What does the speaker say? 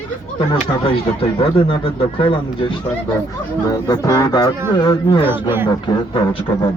To można wejść do tej wody, nawet do kolan, gdzieś tam do półda. Nie jest głębokie to oczko wodne.